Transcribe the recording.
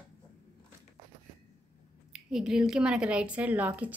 ఈ గ్రిల్కి మనకి right side lock ఇచ్చారు.